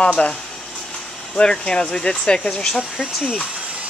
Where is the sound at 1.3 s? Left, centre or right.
Centre.